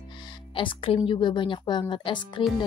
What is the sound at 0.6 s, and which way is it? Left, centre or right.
A woman's voice, centre.